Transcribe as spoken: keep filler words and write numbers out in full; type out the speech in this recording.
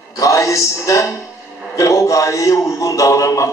Gayesinden ve o gayeye uygun davranmak.